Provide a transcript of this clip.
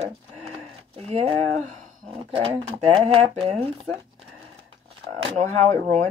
Yeah, okay, that happens. I don't know how it ruined.